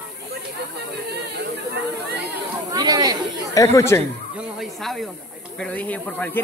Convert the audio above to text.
Mire, Escuchen. Yo no soy sabio, pero dije yo por cualquier.